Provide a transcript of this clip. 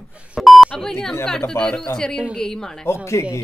അപ്പൊ ഇനി നമുക്ക് അടുത്തത് ഒരു ചെറിയൊരു ഗെയിമാണ്. ഓക്കെ.